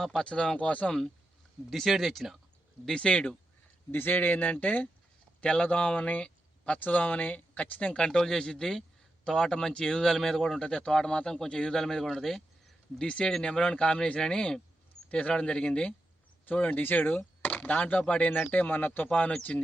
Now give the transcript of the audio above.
పచ్చదోమ కోసం డిసైడ్ తెచ్చిన. డిసైడ్ ఏంటంటే తెల్లదోమని పచ్చదోమని ఖచ్చితంగా కంట్రోల్ చేసిద్ది. తోట మంచి ఎదుగుదల మీద కూడా ఉంటుంది. తోట మాత్రం కొంచెం ఎదుగుదల మీద కూడా ఉంటుంది. Decide number 1 combination అని తీసుకురావడం జరిగింది. చూడండి డిసైడు. దాంట్లో పాటు ఏంటంటే మొన్న తుఫాను వచ్చింది.